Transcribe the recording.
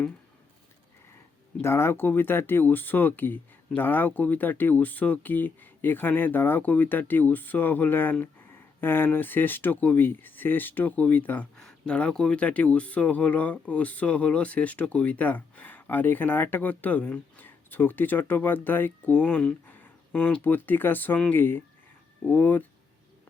দাঁড়াও কবিতাটি উৎস কী? দাঁড়াও কবিতাটি উৎস কী? এখানে দাঁড়াও কবিতাটি উৎস হলেন শ্রেষ্ঠ কবি, শ্রেষ্ঠ কবিতা। দাঁড়াও কবিতাটি উৎস হলো শ্রেষ্ঠ কবিতা। আর এখানে আরেকটা করতে হবে, শক্তি চট্টোপাধ্যায় কোন পত্রিকার সঙ্গে ও